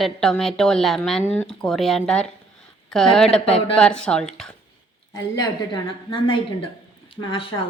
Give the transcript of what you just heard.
Tomato, lemon, coriander, curd, pepper, salt. എല്ലാം ഇട്ടിട്ടാണ്. നന്നായിട്ടുണ്ട്. മാഷാ.